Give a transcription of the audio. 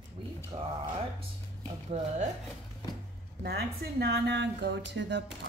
We got a book, Max and Nana Go to the Park.